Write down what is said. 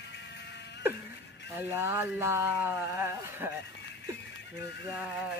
Allah, Allah.